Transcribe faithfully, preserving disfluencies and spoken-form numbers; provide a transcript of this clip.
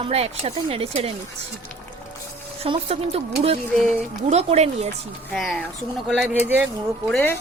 আমরা একসাথে নেড়ে চেড়ে নিচ্ছি। সমস্ত কিন্তু গুঁড়ো জিরে। গুঁড়ো করে নিয়েছি। হ্যাঁ, শুকনো কলায় ভেজে গুঁড়ো করে।